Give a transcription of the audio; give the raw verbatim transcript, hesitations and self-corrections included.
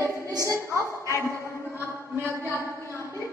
Definition of adverb, आप मैं अभी आपको यहाँ पे।